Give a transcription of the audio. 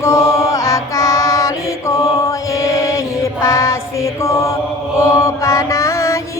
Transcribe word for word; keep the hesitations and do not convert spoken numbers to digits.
โก อากาลิโก เอหิปัสสิโก โอปนายิ